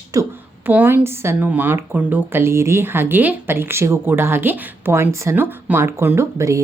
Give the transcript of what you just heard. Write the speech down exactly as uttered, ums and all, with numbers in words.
ಪಾಯಿಂಟ್ಸನ್ನು ಮಾಡಿಕೊಂಡು ಕಲಿಯಿರಿ. ಹಾಗೆ ಪರೀಕ್ಷೆಗೂ ಕೂಡ ಹಾಗೆ ಪಾಯಿಂಟ್ಸನ್ನು ಮಾಡಿಕೊಂಡು ಬರೆಯಿರಿ.